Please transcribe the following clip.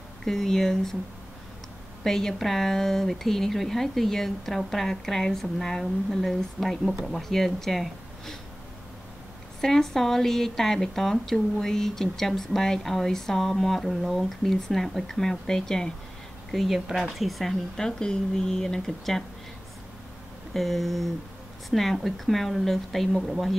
គឺយើងពេលយើងប្រើវិធីនេះរួចហើយ គឺយើងត្រូវប្រើក្រែមសំណើមនៅលើស្បែកមុខរបស់យើងចា។ ស្រាសលាយតែបៃតងជួយចិញ្ចឹមស្បែកឲ្យសម៉ត់រលោងគ្មានស្នាមអុចខ្មៅទេចា។ គឺយើងប្រើវិធីសាស្ត្រនេះទៅ គឺវានឹងកម្ចាត់ស្នាមអុចខ្មៅនៅលើផ្ទៃមុខរបស់